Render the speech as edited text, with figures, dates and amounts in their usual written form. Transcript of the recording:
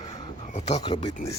Отак робити не.